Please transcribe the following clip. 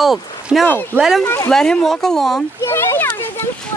No, let him walk along.